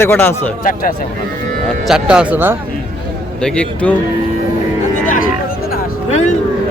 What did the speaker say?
কটা আছে? চারটা আছে। আর চারটা আছে না? দেখি একটু।